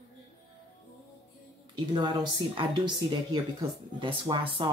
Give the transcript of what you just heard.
Even though I don't see, I do see that here because that's why I saw.